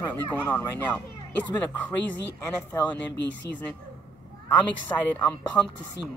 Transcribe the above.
Currently going on right now. It's been a crazy NFL and NBA season. I'm excited. I'm pumped to see.